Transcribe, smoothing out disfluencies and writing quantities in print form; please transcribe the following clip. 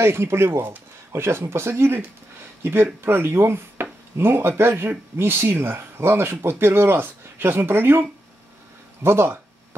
Я их не поливал. Вот сейчас мы посадили, теперь прольем. Ну, опять же, не сильно. Главное, чтобы вот первый раз. Сейчас мы прольем, вода.